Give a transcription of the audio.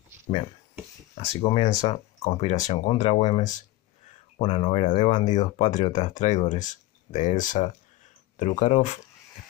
Bien, así comienza Conspiración contra Güemes, una novela de bandidos, patriotas, traidores, de Elsa Drucaroff.